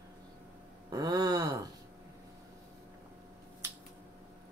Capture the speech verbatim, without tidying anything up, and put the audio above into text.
Mm.